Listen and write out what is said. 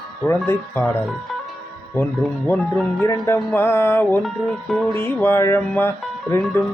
குழந்தை பாடல். ஒன்றும் ஒன்றும் இரண்டம்மா, ஒன்று கூடி வாழம்மா, ரெண்டும்.